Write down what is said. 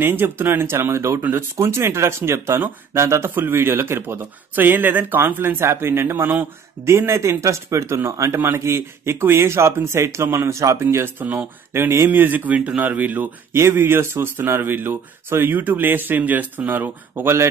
నేను చెప్తున్నాను చాలా మంది డౌట్ ఉండొచ్చు, కొంచెం ఇంట్రడక్షన్ చెప్తాను, దాని తర్వాత ఫుల్ వీడియోలోకి వెళ్ళిపోదాం. సో ఏం లేదంటే కాన్ఫ్లుయెన్స్ యాప్ ఏంటంటే మనం దేన్నైతే ఇంట్రెస్ట్ పెడుతున్నాం అంటే మనకి ఎక్కువ ఏ షాపింగ్ సైట్స్ లో మనం షాపింగ్ చేస్తున్నాం, లేదంటే ఏ మ్యూజిక్ వింటున్నారు వీళ్ళు, ఏ వీడియోస్ చూస్తున్నారు వీళ్ళు, సో యూట్యూబ్ లో ఏ స్ట్రీమ్ చేస్తున్నారు, ఒకవేళ.